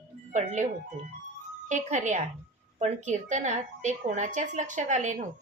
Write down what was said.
पडले होते, हे खरे आहे. पण कीर्तनात ते कोणाच्याच लक्षात आले नव्हते.